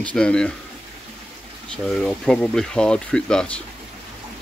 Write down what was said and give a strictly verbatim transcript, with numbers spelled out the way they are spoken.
Down here. So I'll probably hard fit that.